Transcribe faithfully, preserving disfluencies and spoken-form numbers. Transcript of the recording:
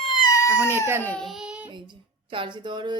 এখন এটা নেবে। এই যে চার্জ দেওয়া রয়েছে।